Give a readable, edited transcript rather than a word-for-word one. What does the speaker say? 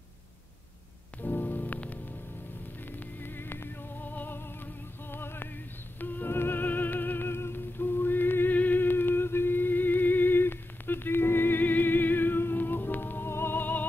The hours I spent with thee, dear heart.